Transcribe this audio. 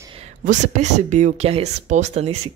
Você percebeu que a resposta nesse